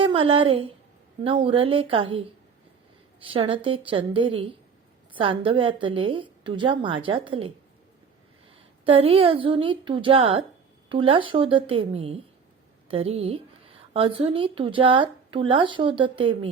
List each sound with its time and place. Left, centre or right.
0.0 s speech: right
8.8 s speech: right